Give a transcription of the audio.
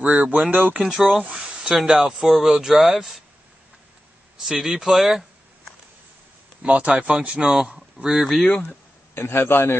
Rear window control, turned out four-wheel drive, CD player, multifunctional rear view, and headliner.